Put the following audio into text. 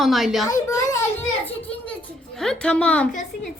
Alya. Hayır, böyle elini çekince çıkıyor. Ha tamam. Makası getir.